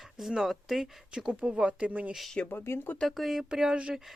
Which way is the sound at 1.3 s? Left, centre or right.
Right.